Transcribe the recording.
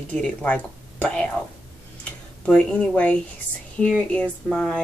Get it like bow. But anyways, here is my